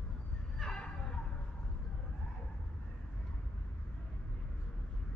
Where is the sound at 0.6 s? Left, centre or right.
Left.